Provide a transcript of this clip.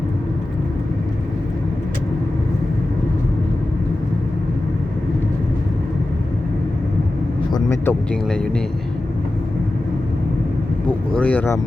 ฝนไม่ตกจริงเลยอยู่นี่ บุรีรัมย์